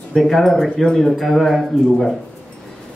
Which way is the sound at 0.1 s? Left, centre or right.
Centre.